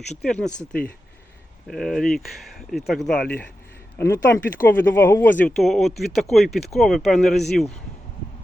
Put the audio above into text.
14 рік і так далі. Ну, там підкови до ваговозів, то от від такої підкови, певне, разів.